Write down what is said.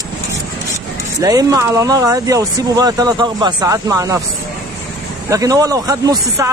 لا اما على نار هادية وتسيبه بقى 3 4 ساعات مع نفسه. لكن هو لو خد نص ساعة.